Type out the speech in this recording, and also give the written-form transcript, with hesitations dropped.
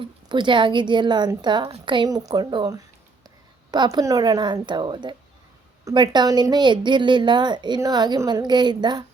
ಪೂಜೆ ಆಗಿದೆಯಲ್ಲ ಅಂತ ಕೈ ಮುಕ್ಕೊಂಡು ಪಾಪುನ ನೋಡೋಣ ಅಂತ ಹೋದೆ. ಬಟ್ ಅವನಿನ್ನೂ ಎದ್ದಿರಲಿಲ್ಲ, ಇನ್ನೂ ಹಾಗೆ ಮಲಗೇ ಇದ್ದ.